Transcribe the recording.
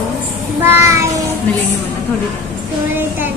Bye. मिलेंगे वरना थोड़ी देर। थोड़ी।